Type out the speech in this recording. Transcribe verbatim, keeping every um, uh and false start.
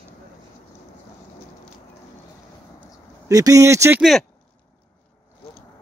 İpin yetecek mi?